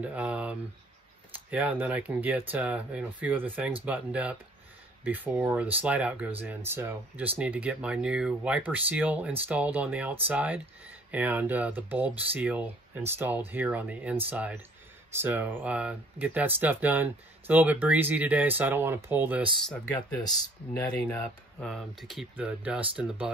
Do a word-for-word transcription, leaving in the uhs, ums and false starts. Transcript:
Um, yeah, and then I can get uh, you know, a few other things buttoned up before the slide out goes in. So just need to get my new wiper seal installed on the outside and uh, the bulb seal installed here on the inside. So uh, get that stuff done. It's a little bit breezy today, so I don't want to pull this. I've got this netting up um, to keep the dust and the bugs.